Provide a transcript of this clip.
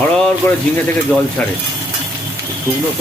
হড়হড় করে ঝিঙে থেকে জল ছাড়ে। শুকনো।